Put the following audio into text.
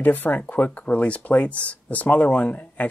Different quick release plates. The smaller one